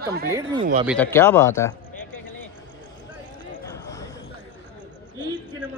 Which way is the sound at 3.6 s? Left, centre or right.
Centre.